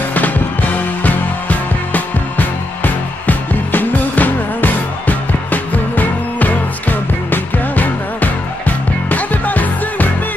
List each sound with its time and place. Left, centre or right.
1.9 s music: left